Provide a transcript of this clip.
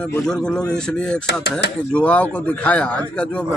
बुजुर्ग लोग इसलिए एक साथ है कि युवाओं को दिखाया। आज का जो।